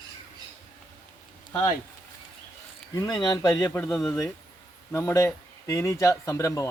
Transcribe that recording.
Hi, ഇന്ന് ഞാൻ പരിചയപ്പെടുത്തുന്നത് നമ്മുടെ തേനീച്ച സംരംഭമാണ്.